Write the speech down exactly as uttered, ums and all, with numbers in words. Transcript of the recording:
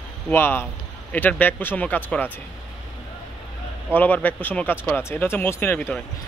Wow, এটার back পোষমও কাজ করা আছে, all over back পোষমও কাজ করা আছে। এটা হচ্ছে মসলিনের ভিতরে।